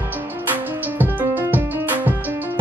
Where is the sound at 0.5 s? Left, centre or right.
Right.